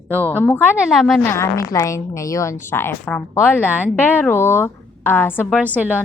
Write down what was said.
Kamukha na lamang ng aming client ngayon. Siya ay from Poland, pero sa Barcelona.